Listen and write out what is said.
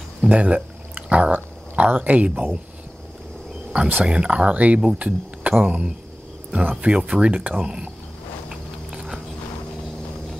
That are able, I'm saying are able to come, feel free to come.